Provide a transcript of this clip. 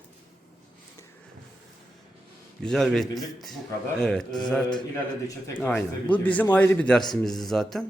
Güzel bir Şimdilik bu kadar. Evet, zaten. İlerledikçe tekrar Aynen. Bu size bilgi bizim ayrı bir dersimizdi zaten.